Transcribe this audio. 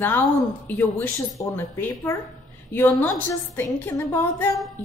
Down your wishes on a paper, you're not just thinking about them,